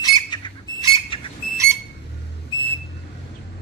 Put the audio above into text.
(no speech)